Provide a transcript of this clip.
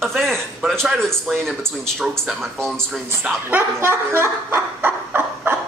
A van. But I try to explain in between strokes that my phone screen stopped working.